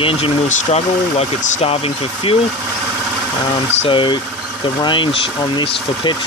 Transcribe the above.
Engine will struggle, like it's starving for fuel. So the range on this for petrol.